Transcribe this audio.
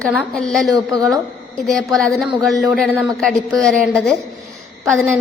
എല്ലാ ലൂപ്പുകളും ഇതേപോലെ അതിന് മുകളിലൂടെയാണ് നമുക്ക് അടിപ്പ് വരേണ്ടത്. അപ്പം.